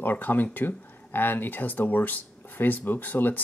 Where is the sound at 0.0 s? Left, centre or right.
Left.